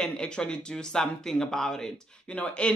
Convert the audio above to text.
Actually do something about it. You know,